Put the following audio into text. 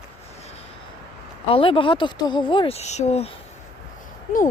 Але багато хто говорить, що, ну,